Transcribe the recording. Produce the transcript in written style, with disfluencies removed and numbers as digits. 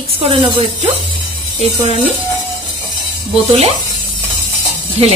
Mix করে নেবো একটু। এরপর আমি বোতলে ঢেলে।